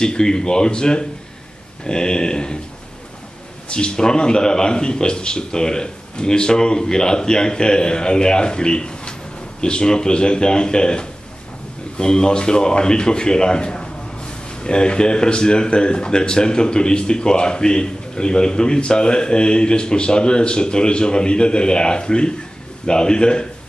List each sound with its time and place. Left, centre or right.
0.0 s a man's voice: centre
3.6 s a man's voice: left